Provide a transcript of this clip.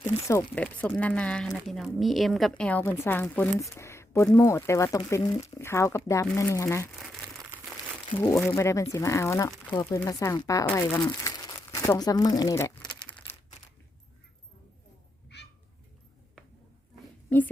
เป็นศพแบบศพนานานะพี่น้อง มี M กับ L เพิ่นสั่งปนโหมด แต่ว่าต้องเป็นขาวกับดำนั่นนี่นะ บ่ฮู้ว่าเพิ่นบ่ได้เพิ่นสิมาเอาเนาะ เพราะว่าเพิ่นมาสั่งปะไว้หว่าง 2-3 มื้อนี่แหละ มี